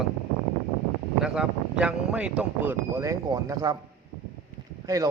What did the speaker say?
นะครับ ยังไม่ต้องเปิดหัวแรงก่อนนะครับ ให้เรา